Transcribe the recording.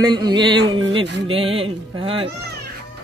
Men ou ye, ou ye, ou ye.